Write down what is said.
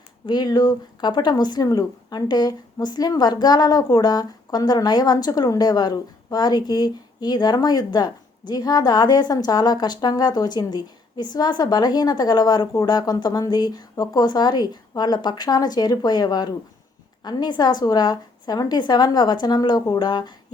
వీళ్ళు కపట ముస్లింలు. అంటే ముస్లిం వర్గాలలో కూడా కొందరు నయవంచకులు ఉండేవారు. వారికి ఈ ధర్మయుద్ధ జిహాద్ ఆదేశం చాలా కష్టంగా తోచింది. విశ్వాస బలహీనత గలవారు కూడా కొంతమంది ఒక్కోసారి వాళ్ళ పక్షాన చేరిపోయేవారు. అన్నీసా సూరా 77వ వచనంలో కూడా.